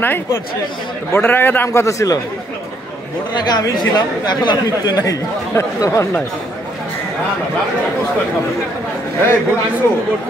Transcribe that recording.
নাই? ভোটের আগে দাম কত ছিল? ভোটের আগে আমি ছিলাম, এখন আমি তো নাই। তোমার নাই।